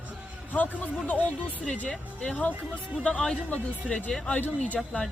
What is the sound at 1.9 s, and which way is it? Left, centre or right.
Speech, centre.